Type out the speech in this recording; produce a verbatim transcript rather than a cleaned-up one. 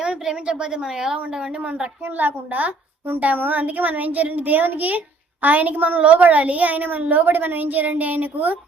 దేవుని ప్రేమించకపోతే మనం ఎలా ఉంటామంటే మనం రక్షణ లేకుండా ఉంటాము. అందుకే మనం ఏం చేయాలంటే దేవునికి ఆయనకి మనం లోబడాలి. ఆయన మనం లోబడి మనం ఏం చేయాలంటే ఆయనకు.